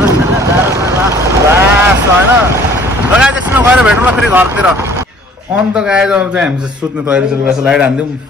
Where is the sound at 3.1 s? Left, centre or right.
Centre.